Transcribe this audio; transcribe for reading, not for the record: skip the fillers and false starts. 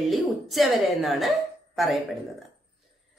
വെള്ളി ഉച്ചവരെ എന്നാണ് പറയപ്പെടുന്നത്.